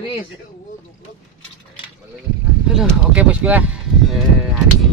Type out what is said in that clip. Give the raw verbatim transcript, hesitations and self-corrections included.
Aduh, oke bosku lah. Eh, hari ini.